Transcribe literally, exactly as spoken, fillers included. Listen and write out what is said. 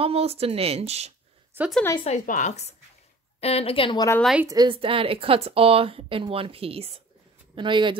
Almost an inch. So it's a nice size box. And again, what I liked is that it cuts all in one piece. And all you gotta do